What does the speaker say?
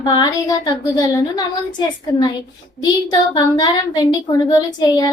భారీగా తగ్గుదలను నమోదు చేసుకున్నాయి. దీంతో బంగారం, వెండి కొనుగోలు చేయాలి.